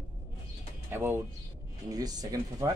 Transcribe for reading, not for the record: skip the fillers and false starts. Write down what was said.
about English second paper.